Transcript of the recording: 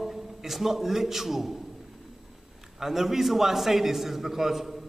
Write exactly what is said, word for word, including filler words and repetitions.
It's not literal. And the reason why I say this is because